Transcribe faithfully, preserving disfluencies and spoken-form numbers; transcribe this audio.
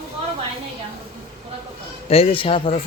এই যে সারা।